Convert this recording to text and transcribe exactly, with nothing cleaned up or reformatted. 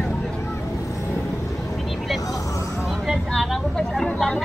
Binibilad ko. Binibilad sa araw.